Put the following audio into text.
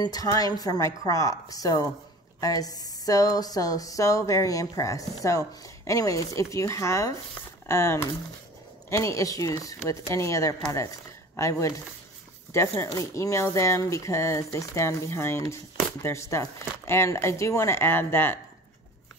Time for my crop. So I was so, so, so very impressed. So anyways, if you have any issues with any other products, I would definitely email them because they stand behind their stuff. And I do want to add that